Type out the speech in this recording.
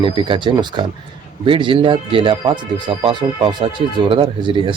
पिकाचे नुकसान. बीड जिल्ह्यात गेल्या 5 दिवसापासून पावसाची जोरदार हजेरी.